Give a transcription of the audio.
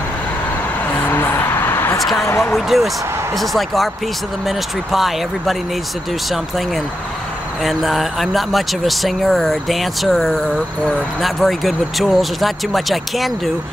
And that's kind of what we do. This is like our piece of the ministry pie. Everybody needs to do something, and I'm not much of a singer or a dancer or not very good with tools. There's not too much I can do.